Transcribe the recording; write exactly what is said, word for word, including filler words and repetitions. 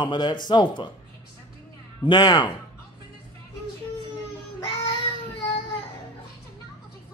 Of that sofa. Now.